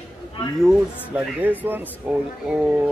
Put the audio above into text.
Use like this ones or.